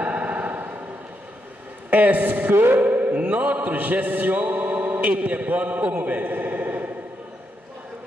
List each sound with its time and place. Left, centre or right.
0.0 s music: right
1.9 s a man's voice: right
2.5 s music: right
2.8 s mantra: right